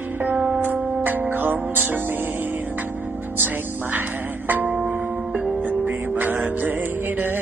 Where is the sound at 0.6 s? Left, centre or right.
Right.